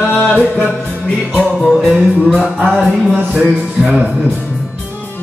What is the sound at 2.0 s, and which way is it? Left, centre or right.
Music, centre.